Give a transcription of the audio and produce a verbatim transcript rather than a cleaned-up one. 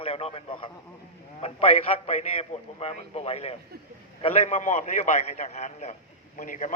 แล้วเนาะแม่นบ่ครับ มันไปคักไปแน่โพดผมว่ามันบ่ไหวแล้ว ก็เลยมามอบนโยบายให้ทหารแล้วมื้อนี้ก็